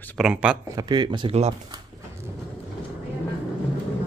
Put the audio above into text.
Seperempat, tapi masih gelap.